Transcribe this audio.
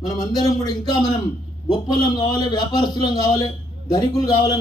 మనం అందరం కూడా ఇంకా మనం గొప్పలం కావాలి, వ్యాపారస్తులం కావాలి, ధనికులు కావాలని.